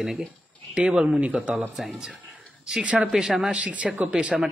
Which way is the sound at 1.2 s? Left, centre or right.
Right.